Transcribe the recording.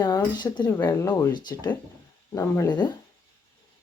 ആവശ്യത്തിന് വെള്ളം ഒഴിച്ചിട്ട് നമ്മളിത്.